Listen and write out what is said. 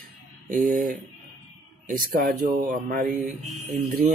ये इसका जो हमारी इंद्रियां।